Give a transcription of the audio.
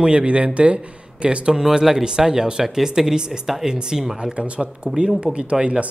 Muy evidente que esto no es la grisalla, o sea que este gris está encima, alcanzó a cubrir un poquito ahí las